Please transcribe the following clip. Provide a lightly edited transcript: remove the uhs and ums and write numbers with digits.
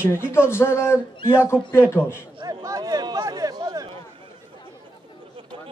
Igor Zeller i Jakub Piekosz.